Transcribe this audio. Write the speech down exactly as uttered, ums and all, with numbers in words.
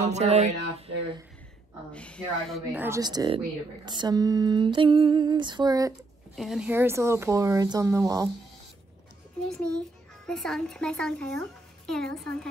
Today. Right after, um, here I go being I just did some things for it, and here's the little Polaroids on the wall. Here's me, the song, my song title, Annabelle's song title.